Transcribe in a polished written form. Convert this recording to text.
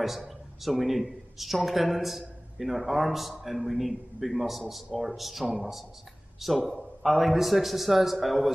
Triceps. So we need strong tendons in our arms and we need big muscles or strong muscles. So I like this exercise. I always